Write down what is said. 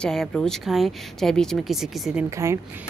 चाहे आप रोज़ खाएं, चाहे बीच में किसी किसी दिन खाएं।